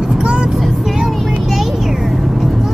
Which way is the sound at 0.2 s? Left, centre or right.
Right.